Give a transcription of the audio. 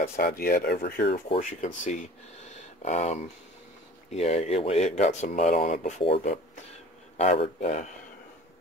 Side yet. Over here, of course, you can see, yeah, it got some mud on it before, but I